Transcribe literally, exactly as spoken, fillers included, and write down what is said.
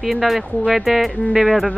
Tienda de juguetes de verdad.